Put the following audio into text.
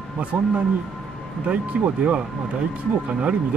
まあ、そんなに大規模では、まあ、大規模かな、ある意味。